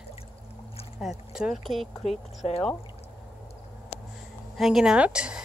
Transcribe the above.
At Turkey Creek Trail, hanging out.